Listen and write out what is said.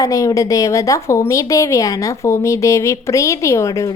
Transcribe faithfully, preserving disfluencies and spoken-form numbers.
ദേവത ഭൂമിദേവിയാണ്. ഭൂമിദേവി പ്രീതിയോടെ.